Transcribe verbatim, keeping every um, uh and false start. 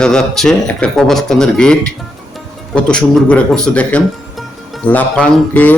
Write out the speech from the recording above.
যাচ্ছে একটা কবরস্থানের গেট, কত সুন্দর করে করছে দেখেন। লাপাংকে।